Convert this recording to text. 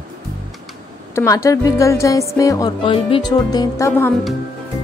टमाटर भी गल जाए इसमें और ऑयल भी छोड़ दें, तब हम।